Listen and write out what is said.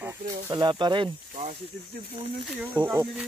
Wala pa rin. Positive din po nun. Oo.